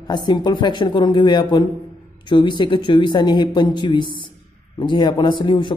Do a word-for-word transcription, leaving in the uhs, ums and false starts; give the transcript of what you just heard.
हा simple fraction करून घेऊया आपण. चोवीस एक चोवीस आणि हे पंचवीस, म्हणजे हे आपण असं लिहू शकतो.